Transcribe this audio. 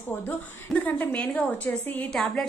ఎందుకంటే మెయిన్ గా వచ్చేసి ఈ టాబ్లెట్స్.